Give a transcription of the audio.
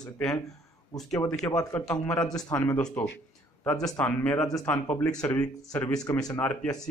सकते हैं। उसके बाद देखिए बात करता हूँ मैं राजस्थान में दोस्तों। राजस्थान में Rajasthan public service commission RPSC।